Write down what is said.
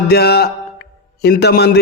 మధ్య ఇంతమంది.